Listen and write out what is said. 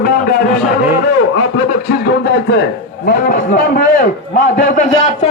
असणार आहे. आपलं बक्षीस घेऊन जायचंय. महादेवचा.